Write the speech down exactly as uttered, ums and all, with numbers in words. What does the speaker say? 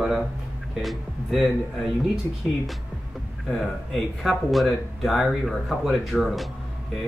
Okay, then uh, you need to keep uh, a capoeira diary or a capoeira journal. Okay.